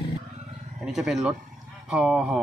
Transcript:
อันนี้จะเป็นรถพอหอ